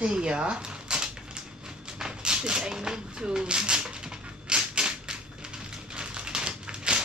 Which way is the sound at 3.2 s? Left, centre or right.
Right.